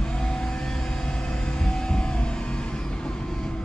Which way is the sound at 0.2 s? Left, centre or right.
Centre.